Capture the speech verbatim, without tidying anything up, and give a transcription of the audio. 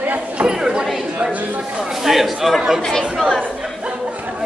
Yes, I would hope so.